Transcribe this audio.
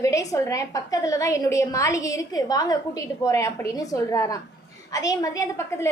விடை சொல்கிறேன், பக்கத்தில் தான் என்னுடைய மாளிகை இருக்குது, வாங்க கூட்டிகிட்டு போகிறேன் அப்படின்னு சொல்கிறாராம். அதே மாதிரி அந்த பக்கத்தில்.